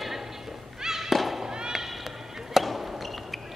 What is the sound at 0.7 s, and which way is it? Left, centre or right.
Thump, centre.